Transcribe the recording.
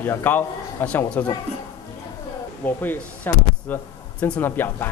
比较高啊，像我这种，我会向老师真诚的表白。